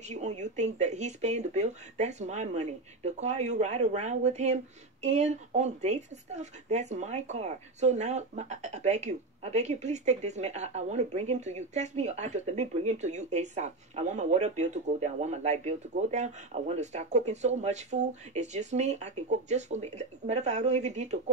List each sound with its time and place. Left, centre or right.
0.1 s speech: right